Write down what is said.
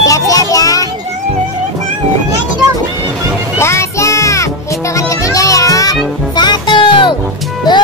Siap-siap ya. Nyanyi dong. Ya, siap. Hitungan ketiga ya. 1, 2.